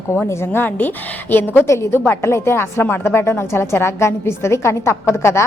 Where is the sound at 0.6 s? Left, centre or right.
Left.